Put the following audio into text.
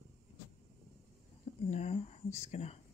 No, I'm just gonna.